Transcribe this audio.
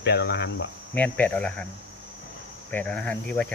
แปดอรหันต์บ่ แม่นแปดอรหันต์ แปดอรหันต์ที่ว่า